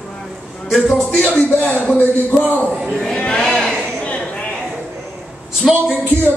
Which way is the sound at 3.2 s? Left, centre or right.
Centre.